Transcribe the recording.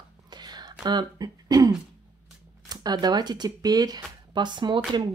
Давайте теперь посмотрим.